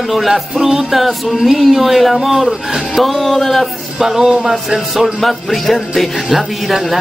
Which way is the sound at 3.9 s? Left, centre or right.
Centre.